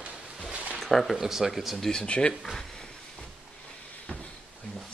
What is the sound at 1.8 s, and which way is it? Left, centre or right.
Speech, centre.